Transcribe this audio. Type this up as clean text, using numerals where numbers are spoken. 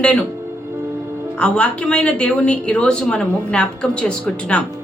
ఆ వాక్యమైన దేవుని ఈరోజు మనము జ్ఞాపకం చేసుకుంటున్నాం.